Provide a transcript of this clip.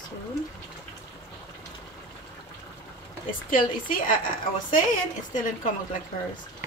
So it's still, you see, I was saying it still didn't come out like hers.